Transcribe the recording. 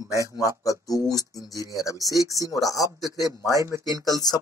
मैं हूं आपका दोस्त इंजीनियर अभिषेक सिंह और आप देख रहे हैं my mechanical.